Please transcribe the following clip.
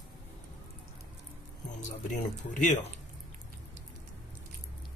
Vamos abrindo o purê, ó.